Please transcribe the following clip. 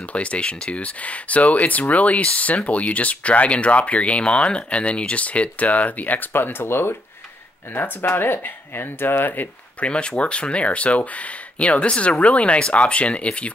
And PlayStation 2s. So it's really simple. You just drag and drop your game on, and then you just hit the X button to load, and that's about it. And it pretty much works from there. So, you know, this is a really nice option if you've